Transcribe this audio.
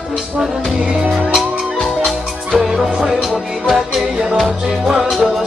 Es para mí, pero fue bonita aquella noche cuando nos